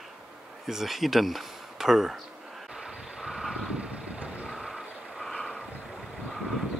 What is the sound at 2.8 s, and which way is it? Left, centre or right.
Vehicle, centre.